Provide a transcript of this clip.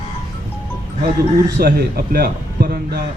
हा जो उर्स आहे आपल्या परांडा.